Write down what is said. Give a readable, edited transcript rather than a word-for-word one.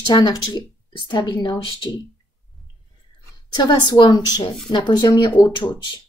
Ścianach, czyli stabilności. Co Was łączy na poziomie uczuć?